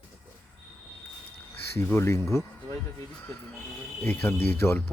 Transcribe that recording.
শিবলিঙ্গ, এইখান দিয়ে জল।